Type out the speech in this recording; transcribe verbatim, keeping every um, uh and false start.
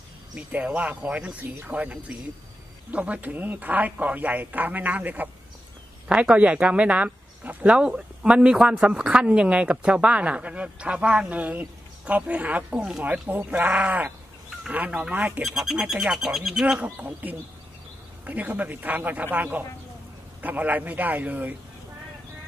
มีแต่ว่าคอยหนังสือคอยหนังสือ ต้องไปถึงท้ายเกาะใหญ่กลางแม่น้ำเลยครับ ท้ายเกาะใหญ่กลางแม่น้ำ ครับผม แล้วมันมีความสำคัญยังไงกับชาวบ้านอ่ะ ชาวบ้านหนึ่งเขาไปหากุ้งหอยปูปลา หาหน่อไม้เก็บผักไม้กระยาเกาะนี่เยอะครับของกิน ก็นี่ก็ไม่ผิดทางกันชาวบ้านก็ ทำอะไรไม่ได้เลย